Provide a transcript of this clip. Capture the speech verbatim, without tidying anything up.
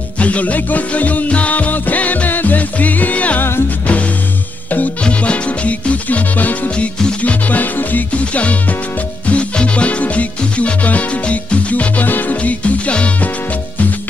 A lo lejos oí una voz que me decía: cuchupa, cuchi, cuchupa, cuchi, cuchupa, cuchi, cucha. Cuchupa, cuchi, cuchupa, cuchi, cuchupa, cuchi, cucha.